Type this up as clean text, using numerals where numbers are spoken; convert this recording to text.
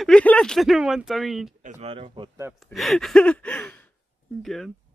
Véletlenül mondtam így. Ez már a Hot Tub Stream. Igen.